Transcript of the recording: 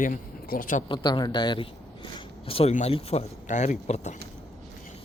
കുറച്ചപ്പുറത്താണ് diary, sorry Malik Fahad, diary ഇപ്പുറത്താണ്.